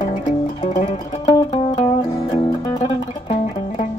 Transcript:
(no speech)